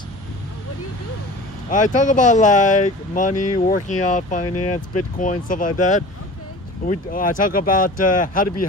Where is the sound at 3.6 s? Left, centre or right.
Left.